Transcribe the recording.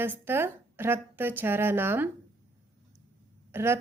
ರಕ್ತಚರಣಾಂ.